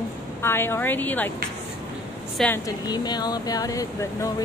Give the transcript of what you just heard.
I already like sent an email about it, but no